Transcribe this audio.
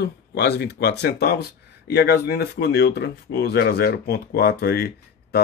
Quase 24 centavos. E a gasolina ficou neutra, ficou 0 a 0,4 aí, tá.